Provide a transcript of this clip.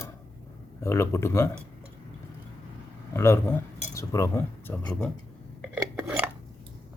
லெவலில் போட்டுக்கோங்க. நல்லாயிருக்கும், சூப்பராக இருக்கும், சாப்பிட்ருக்கும்.